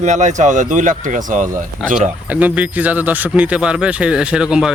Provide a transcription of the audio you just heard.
মেলায় চাওয়া যায় 2 লাখ টাকা চাওয়া যায় জোড়া। একদম বিক্রি যাতে দর্শক নিতে পারবে সেরকম ভাবে।